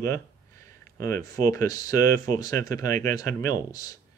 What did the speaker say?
4 per serve, 4%, 3.8 grams, 100 mils.